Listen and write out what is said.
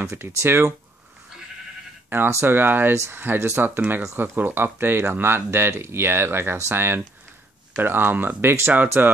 52. And also, guys, I just thought to make a quick little update. I'm not dead yet, like I was saying. But, big shout out to